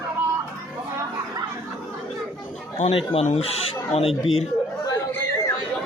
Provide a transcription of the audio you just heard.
অনেক মানুষ, অনেক ভিড়।